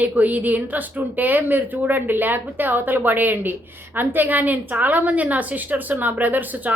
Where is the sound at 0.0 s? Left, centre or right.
Right.